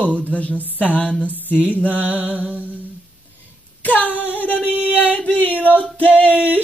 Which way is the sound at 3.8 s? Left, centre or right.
Left.